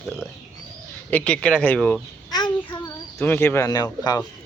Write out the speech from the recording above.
এই কেক কেটে খাইবো? আমি খাবো। তুমি খাইবা? নেও, খাও।